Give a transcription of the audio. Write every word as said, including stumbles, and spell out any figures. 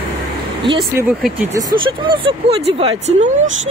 Если вы хотите слушать музыку, одевайте наушники.